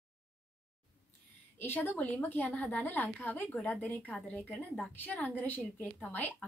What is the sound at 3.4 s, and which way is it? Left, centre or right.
Speech, centre.